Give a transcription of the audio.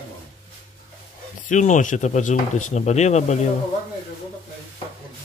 Всю ночь это поджелудочно болела, болела. Главное, желудок.